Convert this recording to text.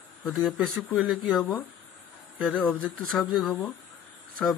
গতিকে পেচিভ কৰিলে কি হ'ব? ইয়াতে অবজেক্টটো ছাবজেক্ট হ'ব।